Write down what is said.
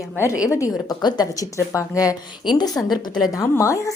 ரேவதி ஒரு பக்கம் தவிச்சிட்டு இருப்பாங்க. இந்த சந்தர்ப்பத்துல தான் மாயா.